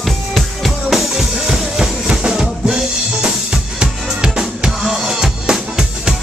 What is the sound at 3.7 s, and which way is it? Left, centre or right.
Music, right.